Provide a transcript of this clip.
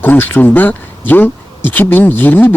Konuştuğunda yıl 2021.